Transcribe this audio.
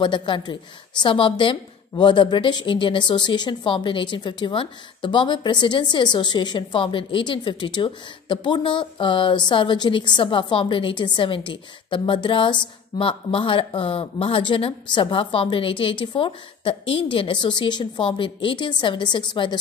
The country. Some of them were the British Indian Association formed in 1851, the Bombay Presidency Association formed in 1852, the Purna Sarvajanik Sabha formed in 1870, the Madras Mahajana Sabha formed in 1884, the Indian Association formed in 1876 by the